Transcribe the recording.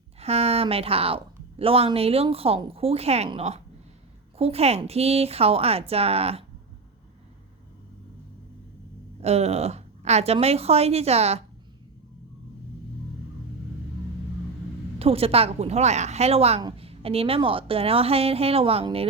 5ไม้เท้า ระวังในเรื่องของคู่แข่งเนาะ คู่แข่งที่เขาอาจจะไม่ค่อยที่จะ ถูกชะตากับคุณเท่าไหร่อ่ะ ให้ระวัง อันนี้แม่หมอเตือนนะว่าให้ระวังใน